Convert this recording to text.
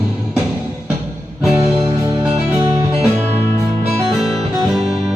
(no speech)